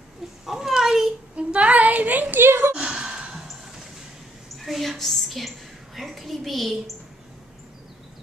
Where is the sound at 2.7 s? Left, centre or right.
Centre.